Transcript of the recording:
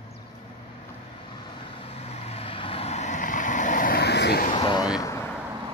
Sì, poi.